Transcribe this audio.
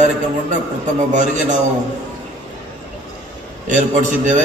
ಕಾರ್ಯಕ್ರಮವನ್ನು ಪ್ರಥಮ ಬಾರಿಗೆ ನಾವು ಏರ್ಪಡಿಸಿದ್ದೇವೆ.